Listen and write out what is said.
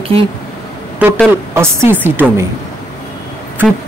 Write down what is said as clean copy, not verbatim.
कि टोटल 80 सीटों में 50।